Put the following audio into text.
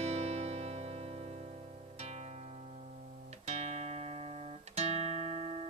(no speech)